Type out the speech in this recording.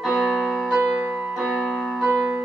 (no speech)